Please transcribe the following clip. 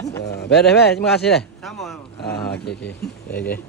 Bereh, bereh. Terimo kasih deh. Samo. Okey, okey. Okey, okey.